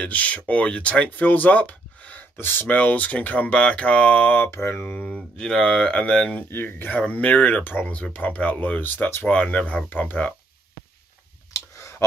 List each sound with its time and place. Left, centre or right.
0.0 s speech: left
2.7 s speech: left
4.5 s mantra: left
5.0 s speech: centre
6.3 s speech: left
9.2 s speech: centre